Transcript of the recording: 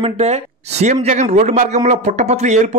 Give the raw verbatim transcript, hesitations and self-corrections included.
అంటే CM Jagan road మార్గంలో Puttaparthi airport.